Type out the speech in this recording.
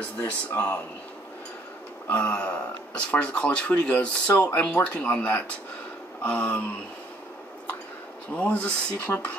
This, as far as the College Foodie goes, so I'm working on that. So what was the secret?